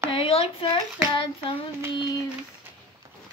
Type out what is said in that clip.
Okay, like Sarah said, some of these.